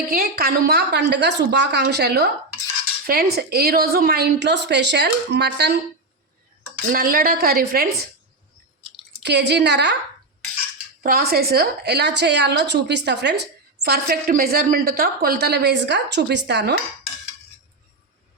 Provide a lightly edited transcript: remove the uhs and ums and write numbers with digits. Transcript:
కనుమ పండుగ శుభాకాంక్షలు ఫ్రెండ్స్. ఈరోజు మా ఇంట్లో special mutton నల్లడ curry friends. కేజీన్నర process ఎలా చేయాలో చూపిస్తా ఫ్రెండ్స్. పర్ఫెక్ట్ మెజర్మెంట్తో కొలతల వేస్గా చూపిస్తాను.